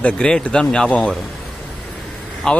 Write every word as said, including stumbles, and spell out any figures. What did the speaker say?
The great தான் ஞாபகம் வரும். அவர்.